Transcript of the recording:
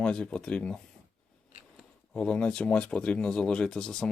Мазі потрібно. Головне, цю мазь потрібно заложити за саму.